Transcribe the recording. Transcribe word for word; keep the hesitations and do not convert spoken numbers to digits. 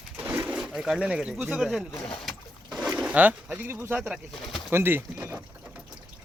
अरे, काढले नाही का ते? हा. हजिगरी भुसात राकेश. कोणती?